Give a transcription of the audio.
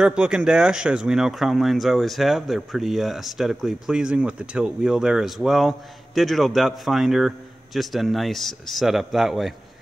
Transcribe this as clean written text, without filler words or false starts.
Sharp looking dash, as we know Crownlines always have. They're pretty aesthetically pleasing with the tilt wheel there as well. Digital depth finder, just a nice setup that way.